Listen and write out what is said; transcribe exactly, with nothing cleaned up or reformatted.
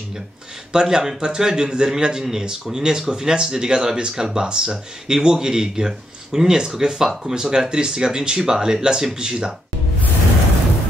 Parliamo in particolare di un determinato innesco, un innesco finesse dedicato alla pesca al bass, il Wacky Rig, un innesco che fa come sua caratteristica principale la semplicità.